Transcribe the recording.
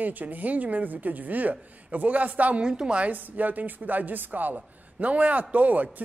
Ele rende menos do que devia, eu vou gastar muito mais e aí eu tenho dificuldade de escala. Não é à toa que